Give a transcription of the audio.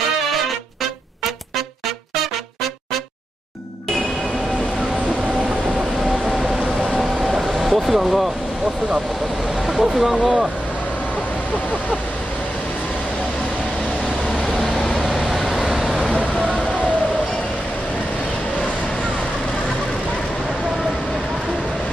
버스가 안 가. 버스가 안 가. 버스가 안 가.